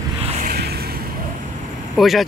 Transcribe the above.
Hoje é